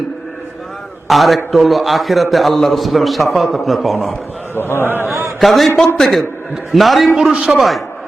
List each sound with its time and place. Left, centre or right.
1.0 s a man's voice: centre
4.5 s a man's voice: left
5.4 s a man's voice: centre
7.2 s a man's voice: centre